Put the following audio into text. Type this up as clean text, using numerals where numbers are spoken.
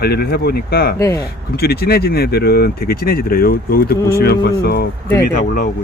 관리를 해보니까 네. 금줄이 진해진 애들은 되게 진해지더라고요. 여기도 보시면 벌써 금이 네네. 다 올라오고.